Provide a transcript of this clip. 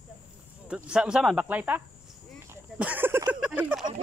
Sa man baklay ta?